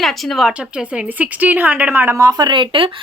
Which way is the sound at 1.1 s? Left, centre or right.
Right.